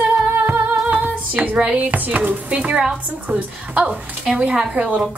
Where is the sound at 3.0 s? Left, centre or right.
Right.